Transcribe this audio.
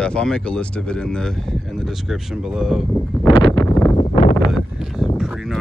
I'll make a list of it in the description below. But pretty